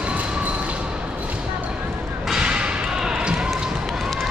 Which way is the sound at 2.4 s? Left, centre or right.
Right.